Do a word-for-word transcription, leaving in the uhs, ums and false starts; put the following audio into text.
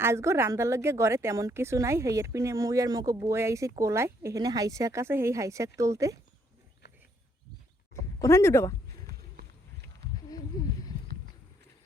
আজগো রান্দার লগে ঘরে তেমন কিছু নাই। হেয়ের পিনে মুই আর মগো বয়ে আইছি কোলায়, এখানে হাইসাক আছে, সেই হাইসাক তুলতে। কোনখান দুটো?